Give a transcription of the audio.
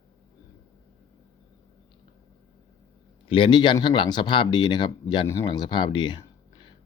เหรียญนี้ยันข้างหลังสภาพดีนะครับ ยันข้างหลังสภาพดี